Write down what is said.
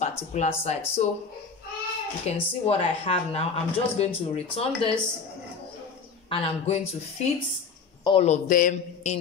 Particular side. So you can see what I have now. I'm just going to return this and I'm going to fit all of them.